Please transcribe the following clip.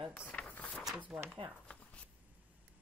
Is 1/2.